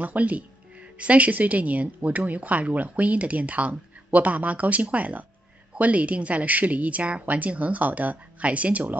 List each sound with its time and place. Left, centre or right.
0.0 s speech: right